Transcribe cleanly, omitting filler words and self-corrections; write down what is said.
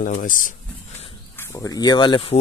बस। और ये वाले फूल।